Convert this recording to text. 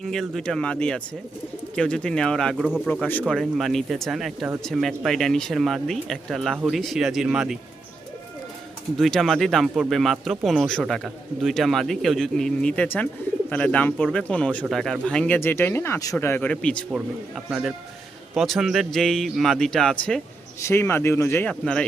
Single দুইটা মাদি আছে, কেউ যদি নেওয়ার আগ্রহ প্রকাশ করেন বা নিতে চান, একটা হচ্ছে ম্যাকপাই ড্যানিশের মাদি, একটা লাহুরি সিরাজির মাদি। দুইটা মাদি দাম পড়বে মাত্র 1500 টাকা। দুইটা মাদি কেউ যদি নিতে চান তাহলে দাম পড়বে 1500 টাকা। আর ভাঙ্গে যেটাই নেন 800 টাকা করে পিচ পড়বে। আপনাদের পছন্দের যেই মাদিটা আছে সেই মাদি অনুযায়ী আপনারা।